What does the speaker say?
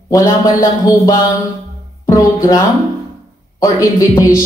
Wala man lang ho bang program or invitation?